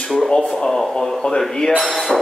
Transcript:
Sure of other years.